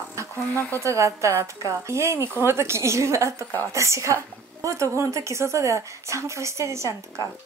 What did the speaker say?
あ、こんなことがあったなとか、家にこの時いるなとか、私がとこの時外で散歩してるじゃんとか。